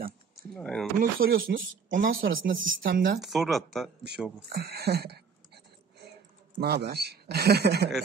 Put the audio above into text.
Aynen. Bunu soruyorsunuz. Ondan sonrasında sistemde Sor hatta, bir şey olmaz. Ne haber? Evet.